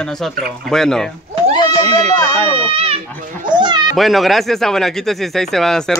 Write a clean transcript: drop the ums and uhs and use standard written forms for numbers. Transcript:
Nosotros. Bueno. Bueno, gracias a Guanaquito 16 se va a hacer.